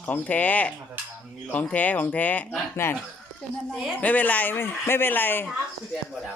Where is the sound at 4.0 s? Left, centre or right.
Centre.